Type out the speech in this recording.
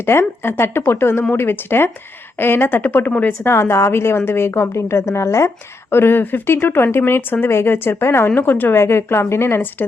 தட்டு போட்டு வந்து மூடி வச்சுட்டேன். ஏன்னா தட்டு போட்டு மூடி வச்சு தான் அந்த ஆவிலே வந்து வேகும் அப்படின்றதுனால ஒரு 15 to 20 minutes வந்து வேக வச்சுருப்பேன். நான் இன்னும் கொஞ்சம் வேக வைக்கலாம் அப்படின்னு நினச்சிட்டு.